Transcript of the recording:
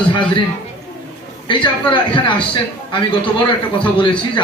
হাজরিন, এই যে আপনারা এখানে আসছেন, আমি গতবারও একটা কথা বলেছি যে।